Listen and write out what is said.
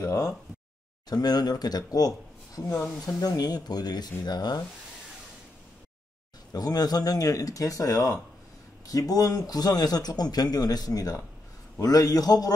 전면은 이렇게 됐고 후면 선정리 보여드리겠습니다. 후면 선정리를 이렇게 했어요. 기본 구성에서 조금 변경을 했습니다. 원래 이 허브로